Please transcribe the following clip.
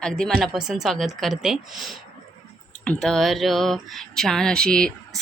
अगदी मनापासून स्वागत करते. तर छान अशी.